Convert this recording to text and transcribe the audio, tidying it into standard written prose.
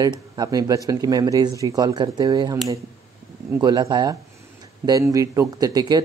अपने बचपन की मेमोरीज रिकॉल करते हुए हमने गोला खाया। Then we took the ticket.